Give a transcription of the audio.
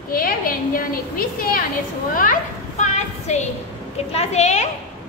કે વ્યંજન 21 છે અને સ્વર 5 છે. કેટલા છે?